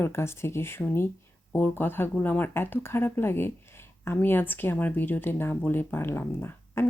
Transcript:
ওর কাছ থেকে শুনি। ওর কথাগুলো আমার এত খারাপ লাগে, আমি আজকে আমার ভিডিওতে না বলে পারলাম না। আমি।